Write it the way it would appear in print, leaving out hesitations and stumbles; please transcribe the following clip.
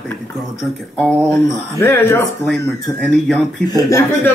Baby girl, drink it all up. There you go. Disclaimer to any young people watching.